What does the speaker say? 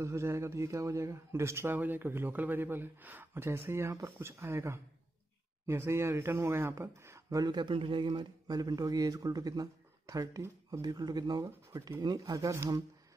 हो जाएगा तो ये क्या हो जाएगा, डिस्ट्रॉय हो जाएगा, क्योंकि लोकल वेरिएबल है। और जैसे ही यहाँ पर कुछ आएगा, जैसे ही यहाँ रिटर्न होगा, यहाँ पर वैल्यू क्या प्रिंट हो जाएगी हमारी, वैल्यू प्रिंट होगी ए इक्वल टू कितना 30 और B equal to कितना होगा 40। यानी अगर हम